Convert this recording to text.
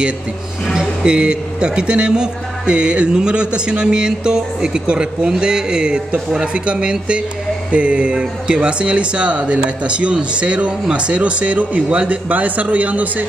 Aquí tenemos el número de estacionamiento que corresponde topográficamente, que va señalizada de la estación 0 más 00, igual va desarrollándose.